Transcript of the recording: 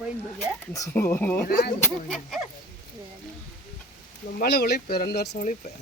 நம்மளால உழைப்பு 2 வருஷம் உழைப்பு.